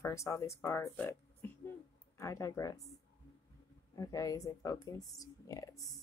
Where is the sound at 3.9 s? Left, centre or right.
Centre.